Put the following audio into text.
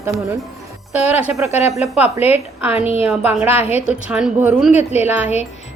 म्हणून. तर अशा प्रकारे आपलं पापलेट आणि बांगडा आहे तो छान भरून घेतलेला आहे.